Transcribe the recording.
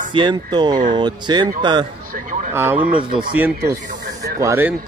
180 a unos 240.